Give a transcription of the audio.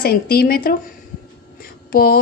Centímetros por